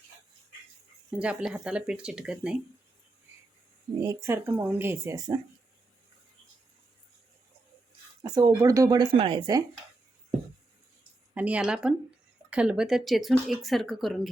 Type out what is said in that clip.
म्हणजे आपल्या हाताला पीठ चिटकत नाही. एकसारखं मळून घ्यायचं आहे असं असं ओबडधोबडच मळायचं आहे. आणि याला आपण खलबत्त्यात चेचून एकसारखं करून घ्यायचं.